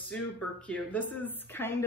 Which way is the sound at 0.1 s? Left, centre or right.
Centre.